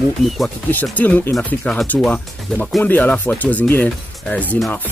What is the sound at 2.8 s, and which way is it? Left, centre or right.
Speech, left.